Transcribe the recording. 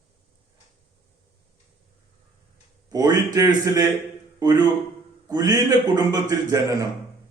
പോയിറ്റേഴ്സിലെ ഒരു കുലീന കുടുംബത്തിൽ ജനനം.